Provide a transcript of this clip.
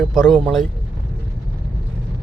பருவமழை.